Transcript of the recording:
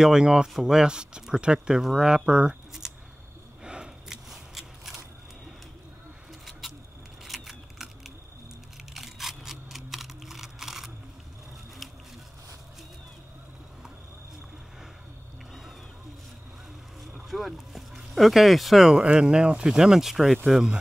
Peeling off the last protective wrapper. Looks good. Okay, so, and now to demonstrate them.